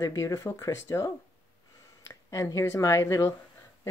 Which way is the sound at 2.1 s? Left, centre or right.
Left.